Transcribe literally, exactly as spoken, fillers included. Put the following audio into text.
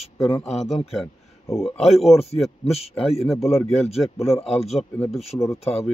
Beren adam kän. Ay Orsýetmiş, ay ine bular gelecek, bular alacak, ine biz şulary tabi.